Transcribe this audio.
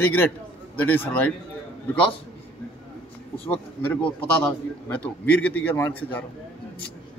Regret that I survived because उस वक्त मेरे को पता था कि मैं तो वीर गति के मार्ग से जा रहा हूँ।